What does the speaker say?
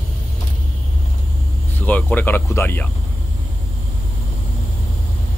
すごい、これから下りや。